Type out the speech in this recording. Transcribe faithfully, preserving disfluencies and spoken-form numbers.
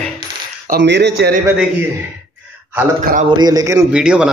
अब मेरे चेहरे पे देखिए हालत खराब हो रही है, लेकिन वीडियो बना।